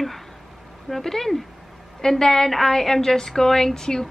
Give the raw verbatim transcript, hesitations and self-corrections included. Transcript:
Rub it in. And then I am just going to